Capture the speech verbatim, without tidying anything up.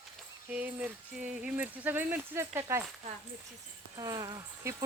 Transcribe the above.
ही मिरची, ही मिरची, सगळी मिरचीच आहेत का काय? हा, मिरचीच. हां, ही.